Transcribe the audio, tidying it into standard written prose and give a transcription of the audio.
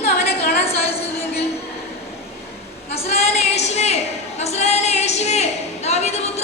അവനെ കാണാൻ സാധിച്ചിരുന്നെങ്കിൽ. നസറായനായ യേശുവേ, നസറായനായ യേശുവേ, ദാവീദ് പുത്ര.